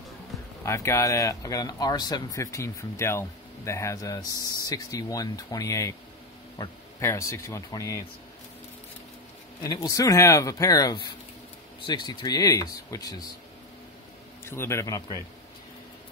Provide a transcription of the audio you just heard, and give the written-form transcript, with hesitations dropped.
I've got an R715 from Dell that has a 6128, or pair of 6128s. And it will soon have a pair of 6380s, which is a little bit of an upgrade.